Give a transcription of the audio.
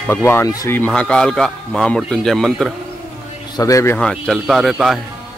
भगवान श्री महाकाल का महामृत्युंजय मंत्र सदैव यहाँ चलता रहता है।